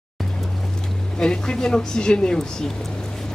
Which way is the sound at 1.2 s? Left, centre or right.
Centre.